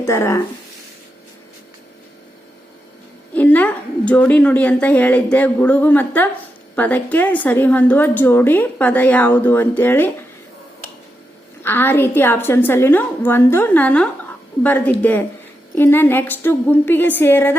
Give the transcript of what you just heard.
ಥರ. ಇನ್ನು ಜೋಡಿ ನುಡಿ ಅಂತ ಹೇಳಿದ್ದೆ. ಗುಡುಗು ಮತ್ತು ಪದಕ್ಕೆ ಸರಿ ಹೊಂದುವ ಜೋಡಿ ಪದ ಯಾವುದು ಅಂತೇಳಿ ಆ ರೀತಿ ಆಪ್ಷನ್ಸಲ್ಲಿನೂ ಒಂದು ನಾನು ಬರೆದಿದ್ದೆ. ಇನ್ನು ನೆಕ್ಸ್ಟ್ ಗುಂಪಿಗೆ ಸೇರದ.